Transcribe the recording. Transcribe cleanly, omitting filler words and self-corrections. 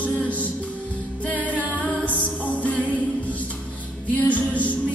Możesz teraz odejść, wierzysz mi.